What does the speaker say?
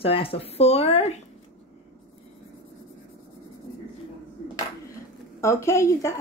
So that's a 4. Okay, you guys.